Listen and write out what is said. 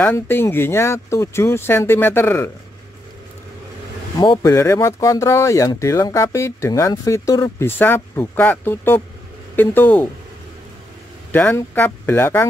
Dan tingginya 7 cm. Mobil remote control yang dilengkapi dengan fitur bisa buka tutup pintu dan kap belakang.